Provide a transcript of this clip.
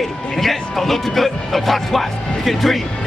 And yes, don't look too good, don't talk twice. You can dream.